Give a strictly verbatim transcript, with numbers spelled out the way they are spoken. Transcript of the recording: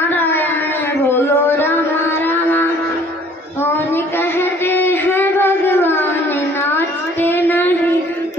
नारायण बोलो रामा रामा। कौन कहते हैं भगवान नाचते नहीं।